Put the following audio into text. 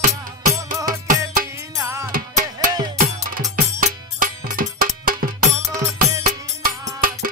পলকে বিনাশ।